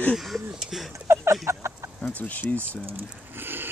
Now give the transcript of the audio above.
That's what she said.